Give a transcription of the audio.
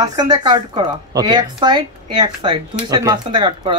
মাঝখান দিয়ে কাট করা, এক সাইড এক সাইড, দুই সাইড মাঝখান দিয়ে কাট করা।